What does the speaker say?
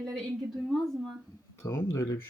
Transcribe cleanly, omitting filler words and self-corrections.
İlgi duymaz mı? Tamam da öyle bir şey.